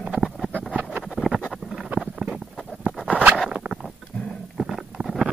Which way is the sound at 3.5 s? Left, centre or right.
Centre.